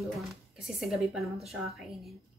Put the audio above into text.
Doon. Kasi sa gabi pa naman to siya kakainin.